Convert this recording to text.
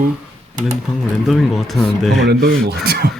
방금 랜덤인 것 같았는데. 방금 랜덤인 것 같아요.